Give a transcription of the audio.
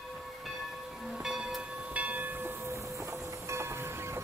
(no speech)